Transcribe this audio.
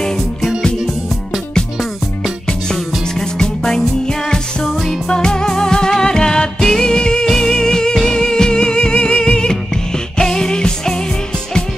Vente a mí. Si buscas compañía, soy para ti. Eres.